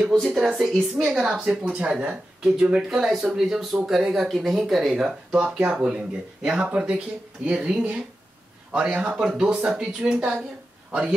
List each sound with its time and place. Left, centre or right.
0.0 s a woman's voice: centre
1.1 s speech: centre
5.5 s speech: centre